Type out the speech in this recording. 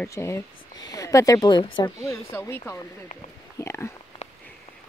Jays. But they're blue, so. They're blue, so we call them blue jays. Yeah.